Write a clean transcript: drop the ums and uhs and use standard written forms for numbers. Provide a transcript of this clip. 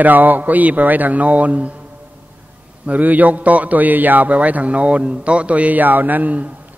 เราเก้าอี้ไปไว้ทางโน้น หรือยกโต๊ะตัวยาวๆไปไว้ทางโน้นโต๊ะตัวยาวๆนั้น